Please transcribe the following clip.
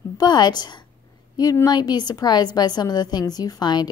But you might be surprised by some of the things you find.